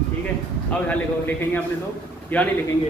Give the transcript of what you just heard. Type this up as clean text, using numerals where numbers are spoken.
ठीक है। अब यहाँ लिखेंगे अपने लोग, यहाँ नहीं लिखेंगे।